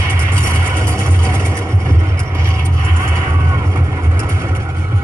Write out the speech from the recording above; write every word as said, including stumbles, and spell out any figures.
(no speech)